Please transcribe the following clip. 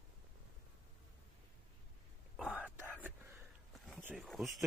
О, так. Цей кустик.